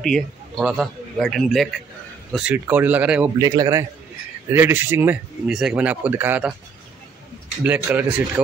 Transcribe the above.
है थोड़ा सा white and black, तो सीट कवर जो लग रहा है वो ब्लैक लग रहा है रेड स्टिचिंग में, जैसे कि मैंने आपको दिखाया था ब्लैक कलर के सीट कवर।